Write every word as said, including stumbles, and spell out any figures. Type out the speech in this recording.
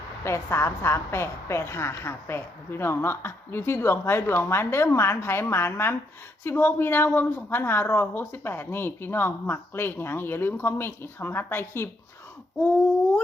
แปดสามสามแปดแปดห้าห้าแปดพี่น้องเนาะอ่ะอยู่ที่ดวงไผดวงมันเด้อหมานไผหมานมันสิบหกมีนาคมสองพันห้าร้อยหกสิบแปดนี่พี่น้องมักเลขหยังอย่าลืมคอมเมนต์คำหาใต้คลิป อุ้ย